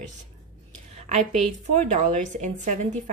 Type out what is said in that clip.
I paid $4.75.